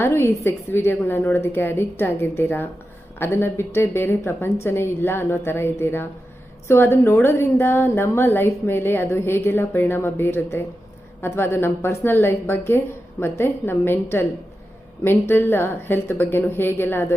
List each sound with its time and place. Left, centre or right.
0.0 s a woman's voice: left